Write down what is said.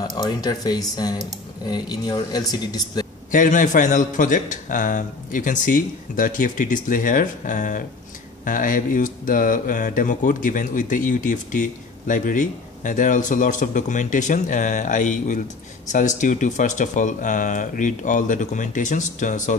or interface in your LCD display. Here is my final project. You can see the TFT display here. I have used the demo code given with the UTFT library. There are also lots of documentation. I will suggest you to first of all read all the documentations so